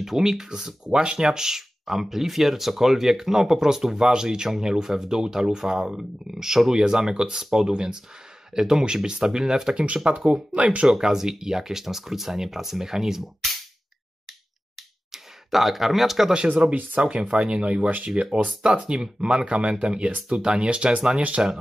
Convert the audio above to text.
Tłumik, zgłaśniacz, amplifier, cokolwiek, no po prostu waży i ciągnie lufę w dół, ta lufa szoruje zamek od spodu, więc to musi być stabilne w takim przypadku, no i przy okazji jakieś tam skrócenie pracy mechanizmu. Tak, armiaczka da się zrobić całkiem fajnie, no i właściwie ostatnim mankamentem jest tu ta nieszczęsna nieszczelność.